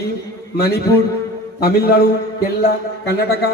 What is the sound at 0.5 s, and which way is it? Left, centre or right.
A man's voice, left.